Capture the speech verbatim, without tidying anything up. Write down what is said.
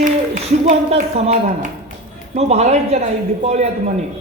ಸಿಗುವಂಥ ಸಮಾಧಾನ. ನಾವು ಭಾಳಷ್ಟು ಜನ ಈ ದೀಪಾವಳಿ ಆತು ಮನೆ.